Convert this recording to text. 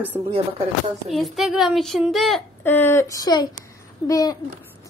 Misin? Buraya bakaraktan söyle. Instagram içinde şey bir.